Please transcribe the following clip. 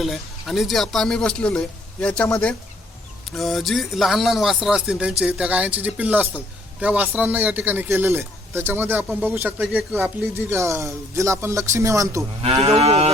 आहे. आणि जे आता आम्ही बसलेलो आहे याच्यामध्ये जी लहान लहान वासरं असतील त्यांचे, त्या गायांची जी पिल्लं असतात त्या वासरांना या ठिकाणी केलेलं आहे. त्याच्यामध्ये आपण बघू शकता की एक आपली जी जिला आपण लक्ष्मी मानतो ती.